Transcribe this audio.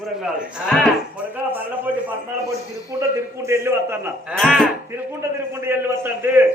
దూరం కాదు కొడుక, బల్ల పోటీ పట్నాల పోటీ తిరుక్కుంటా తిరుక్కుంటూ వెళ్ళి వస్తాన్నా. తిరుక్కుంటా తిరుక్కుంటూ వెళ్ళి వస్తాంటే.